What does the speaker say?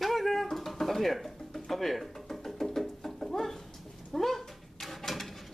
Come on, girl. Up here. Up here. Come on. Come on.